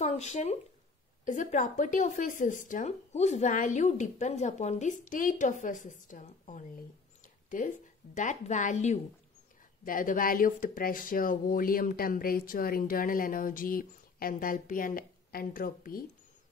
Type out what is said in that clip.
Function is a property of a system whose value depends upon the state of a system only. It is that value, the value of the pressure, volume, temperature, internal energy, enthalpy and entropy.